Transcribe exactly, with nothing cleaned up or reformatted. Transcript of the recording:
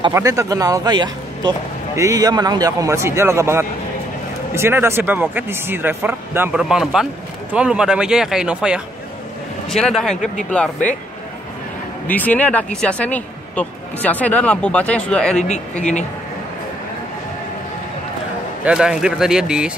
Avanti terkenal lega ya. Tuh, jadi dia menang di akomodasi, dia lega banget. Di sini ada C P pocket di sisi driver dan penumpang depan. Cuma belum ada meja ya kayak Innova ya. Di sini ada hand grip di pilar B. Di sini ada kisi A C nih. Tuh, kisi A C dan lampu baca yang sudah L E D kayak gini. Ya, ada hand grip tadi ya di